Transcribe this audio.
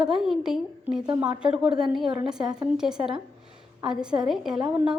ఏంటి? నీతో మాట్లాడకూడదని ఎవరైనా శాసనం చేశారా? అది సరే, ఎలా ఉన్నావు?